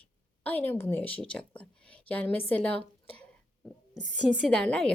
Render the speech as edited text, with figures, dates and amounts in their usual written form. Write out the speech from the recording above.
Aynen bunu yaşayacaklar. Yani mesela sinsi derler ya.